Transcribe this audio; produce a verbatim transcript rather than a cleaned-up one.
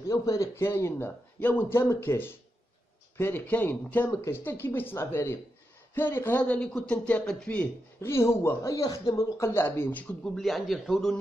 يا فريق كاين، يا وانت مكاش فريق كاين، انت مكاش، انت كيفاش تصنع فريق؟ فريق هذا اللي كنت تنتقد فيه غير هو هيا خدم وقلع به، ماشي كنت تقول بلي عندي الحلول.